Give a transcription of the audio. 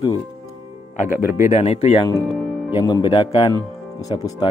Itu agak berbeda. Nah, itu yang membedakan Nusa Pustaka.